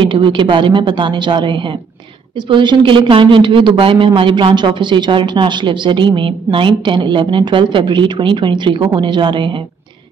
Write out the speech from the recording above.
Interview के बारे में बताने जा रहे हैं। इस पोजीशन के लिए क्लाइंट इंटरव्यू दुबई में हमारी branch office HR international FZE में 9, 10, 11 and 12 February 2023 को होने जा रहे हैं।